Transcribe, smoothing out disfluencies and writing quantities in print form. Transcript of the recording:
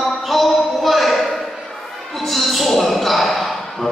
通不会不知错能改啊。